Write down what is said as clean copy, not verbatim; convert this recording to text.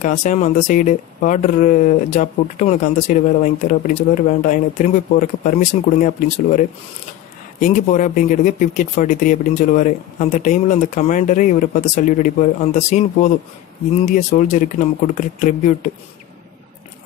அசாம் அந்த side border job போட்டுட்டு உனக்கு அந்த சைடு வேலை வாங்கி தரேன் அப்படின்னு சொல்லுவார். வேண்டாம், எனக்கு திரும்பி போகிறதுக்கு பர்மிஷன் கொடுங்க அப்படின்னு சொல்லுவார். எங்கே போகிற அப்படின்னு கேட்டதுக்கு பிக்கெட் 43 அப்படின்னு சொல்லுவார். அந்த டைமில் அந்த கமாண்டரே இவரை பார்த்து சல்யூட் அடிப்பார். அந்த சீன் போதும் இந்திய சோல்ஜருக்கு நம்ம கொடுக்குற ட்ரிபியூட்.